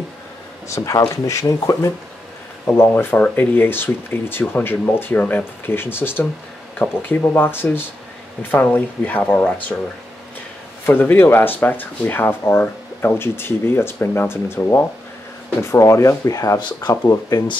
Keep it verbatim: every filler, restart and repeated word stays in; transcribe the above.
Some power conditioning equipment, along with our A D A Suite eighty-two hundred multi-room amplification system, a couple of cable boxes, and finally we have our rack server. For the video aspect, we have our L G T V that's been mounted into the wall, and for audio, we have a couple of in